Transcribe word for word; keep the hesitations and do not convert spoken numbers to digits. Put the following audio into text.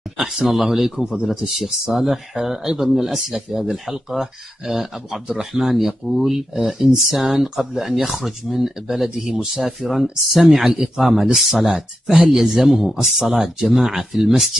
أحسن الله إليكم فضيلة الشيخ صالح. أيضا من الأسئلة في هذه الحلقة، أبو عبد الرحمن يقول: إنسان قبل أن يخرج من بلده مسافرا سمع الإقامة للصلاة، فهل يلزمه الصلاة جماعة في المسجد؟